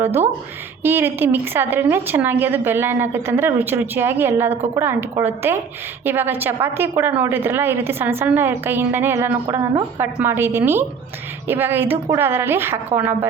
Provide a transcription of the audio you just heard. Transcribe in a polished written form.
ಈ ರೀತಿ ಮಿಕ್ಸ್ ಆದ್ರೇ ಚೆನ್ನಾಗಿ ಅದು ಬೆಲ್ಲ ಏನಾಗುತ್ತೆ ಅಂದರೆ ರುಚಿ ರುಚಿಯಾಗಿ ಎಲ್ಲದಕ್ಕೂ ಕೂಡ ಅಂಟಿಕೊಳ್ಳುತ್ತೆ. ಇವಾಗ ಚಪಾತಿ ಕೂಡ ನೋಡಿದ್ರಲ್ಲ, ಈ ರೀತಿ ಸಣ್ಣ ಸಣ್ಣ ಕೈಯಿಂದನೇ ಎಲ್ಲನೂ ಕೂಡ ನಾನು ಕಟ್ ಮಾಡಿದ್ದೀನಿ. ಇವಾಗ ಇದು ಕೂಡ ಅದರಲ್ಲಿ ಹಾಕೋಣ.